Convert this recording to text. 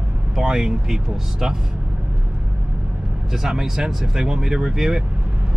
Buying people's stuff. Does that make sense if they want me to review it?